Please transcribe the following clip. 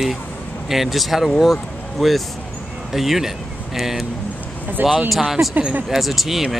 And just how to work with a unit, and a lot of times as a team.